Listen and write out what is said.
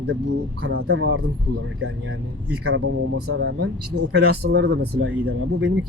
De bu kanaate vardım kullanırken yani ilk arabam olmasına rağmen. Şimdi Opel Astra'ları da mesela iyi derler. Bu benim.